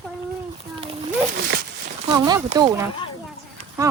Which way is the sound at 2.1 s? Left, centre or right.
Centre.